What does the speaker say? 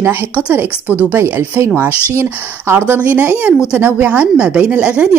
جناح قطر إكسبو دبي 2020 عرضا غنائيا متنوعا ما بين الأغاني.